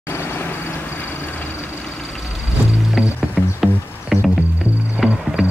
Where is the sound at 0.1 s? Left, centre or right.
Left.